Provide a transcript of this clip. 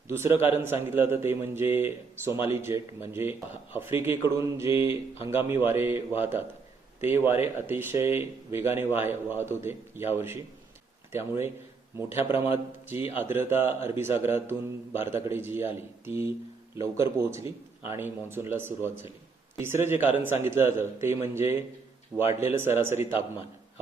दुसरं कारण सांगितलं जातं ते म्हणजे सोमाली जेट, म्हणजे आफ्रिकेकडून जे हंगामी वारे वाहतात ते वारे अतिशय वेगाने वाहत होते यावर्षी. त्यामुळे मोठ्या प्रमाणात जी आर्द्रता अरबी सागरातून भारताकडे जी आली ती लवकर पोहोचली आणि मान्सूनला सुरुवात झाली. तिसरं जे कारण सांगितलं जातं ते म्हणजे वाढलेलं सरासरी तापमान.